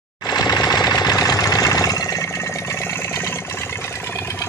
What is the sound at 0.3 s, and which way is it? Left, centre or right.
Jackhammer, left.